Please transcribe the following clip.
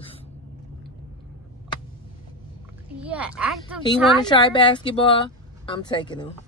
Yeah, active. He want to try basketball. I'm taking him.